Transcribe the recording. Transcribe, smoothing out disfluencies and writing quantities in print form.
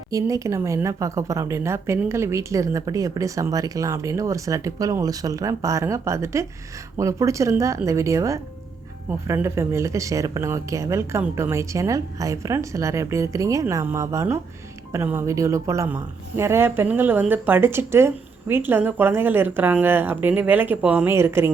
இன்றைக்கி நம்ம என்ன பார்க்க போகிறோம் அப்படின்னா, பெண்கள் வீட்டில் இருந்தபடி எப்படி சம்பாதிக்கலாம் அப்படின்னு ஒரு சில டிப்புகள் உங்களுக்கு சொல்கிறேன். பாருங்கள். பார்த்துட்டு உங்களுக்கு பிடிச்சிருந்தா இந்த வீடியோவை உங்கள் ஃப்ரெண்டு ஃபேமிலிகளுக்கு ஷேர் பண்ணுங்கள். Okay, welcome to my channel. Hi friends, எல்லோரும் எப்படி இருக்கிறீங்க? நான் அம்மா பானு. இப்போ நம்ம வீடியோவில் போகலாமா? நிறையா பெண்கள் வந்து படிச்சுட்டு வீட்டில் வந்து குழந்தைகள் இருக்கிறாங்க அப்படின்னு வேலைக்கு போகாமல் இருக்கிறீங்க.